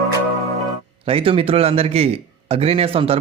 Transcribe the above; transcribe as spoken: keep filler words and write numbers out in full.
రైతు మిత్రులందరికీ అగ్రినేస్తం తరపు.